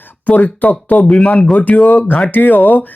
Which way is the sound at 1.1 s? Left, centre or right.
Centre.